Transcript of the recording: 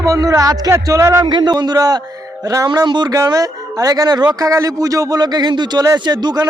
বন্ধুরা আজকে চলে এলাম কিন্তু বন্ধুরা রামরামপুর গ্রামে, আর এখানে রক্ষাকালী পুজো উপলক্ষে কিন্তু চলে এসেছে দুখানা।